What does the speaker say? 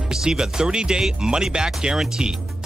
Receive a 30-day money-back guarantee.